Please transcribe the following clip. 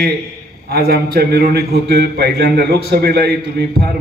आज आमच्या मिरवणूक होते. पहिल्यांदा लोकसभेलाही तुम्ही फार.